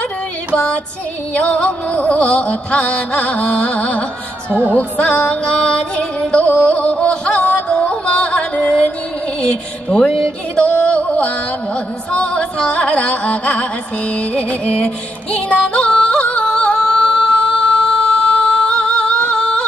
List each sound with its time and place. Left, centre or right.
1.3 s music: left
4.5 s speech: right
4.7 s music: left
9.4 s speech: centre
10.5 s music: left
16.4 s singing: centre
19.1 s yodeling: left